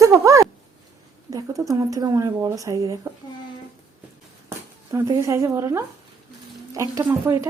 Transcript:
বাবা, দেখো তো, তোমার থেকে মনে হয় বড় সাইজে। দেখো, তোমার থেকে সাইজে বড় না? একটা মাপো এটা।